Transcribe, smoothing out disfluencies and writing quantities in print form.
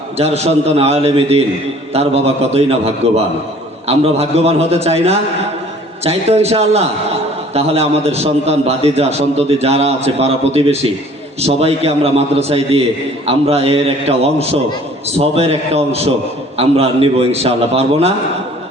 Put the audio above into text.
যার সন্তান আলেমে দিন, তার বাবা কতই না ভাগ্যবান। আমরা ভাগ্যবান হতে চাই না? চাই তো ইনশাআল্লাহ। তাহলে আমাদের সন্তান, ভাতিজা, সন্ততি যারা আছে, পাড়া প্রতিবেশী, সবাইকে আমরা মাদ্রাসায় দিয়ে আমরা এর একটা অংশ, সবের একটা অংশ আমরা নিব ইনশাআল্লাহ। পারবো না?